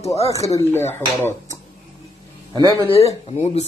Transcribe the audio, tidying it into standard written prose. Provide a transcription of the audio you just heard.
واخر الحوارات. هنعمل إيه؟ هنقول.